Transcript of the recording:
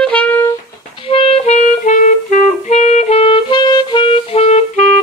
(no speech)